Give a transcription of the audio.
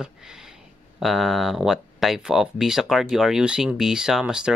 What type of Visa card you are using, Visa,